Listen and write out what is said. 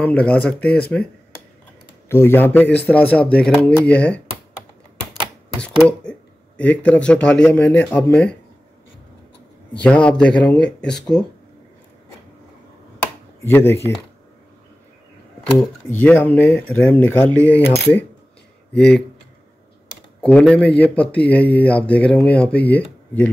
हम लगा सकते हैं इसमें। तो यहाँ पे इस तरह से आप देख रहे होंगे ये है, इसको एक तरफ से उठा लिया मैंने। अब मैं यहाँ आप देख रहे होंगे इसको, ये देखिए, तो ये हमने रैम निकाल ली है। यहाँ पे ये कोने में ये पत्ती है, ये आप देख रहे होंगे यहाँ पे ये।